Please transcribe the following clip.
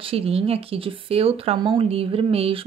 Tirinha aqui de feltro, a mão livre mesmo.